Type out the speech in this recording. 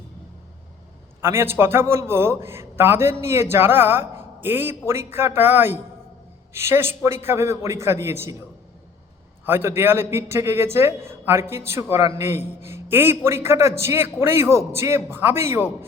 আমি আজ কথা বলবো তাদের নিয়ে যারা এই পরীক্ষাটাই শেষ পরীক্ষা ভেবে পরীক্ষা দিয়েছিল, হয়তো দেয়ালে পিঠ ঠেকে গেছে, আর কিচ্ছু করার নেই। এই পরীক্ষাটা যে করেই হোক, যেভাবেই হোক।